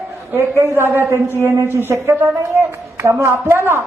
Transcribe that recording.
एकही जागा त्यांची येण्याची शक्यता नाहीये. त्यामुळे आपल्याला.